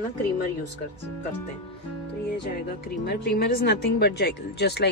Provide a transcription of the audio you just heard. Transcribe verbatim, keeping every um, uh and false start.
ना creamer use कर करते हैं, तो ये जाएगा creamer. Creamer is nothing but just like.